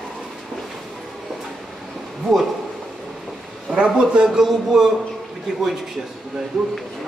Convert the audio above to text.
Вот. Работая голубую, потихонечку сейчас подойду.